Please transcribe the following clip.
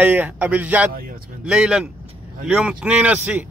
أبي الجعد ليلا اليوم الاثنين السي.